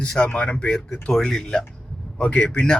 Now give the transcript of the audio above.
ശതമാനം പേർക്ക് തൊഴിലില്ല. ഓക്കെ, പിന്നെ.